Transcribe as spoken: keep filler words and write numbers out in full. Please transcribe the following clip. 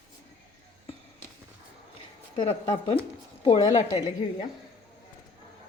तर आत्ता आपण पोळ्या लाटायला घेऊया.